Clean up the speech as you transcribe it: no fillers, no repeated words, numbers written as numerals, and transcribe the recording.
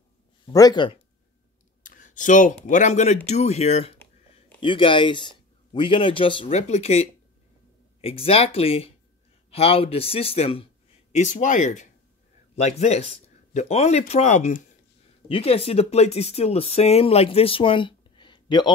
breaker. So what I'm gonna do here, you guys, we're gonna just replicate exactly how the system is wired, like this. The only problem, you can see the plate is still the same like this one. They're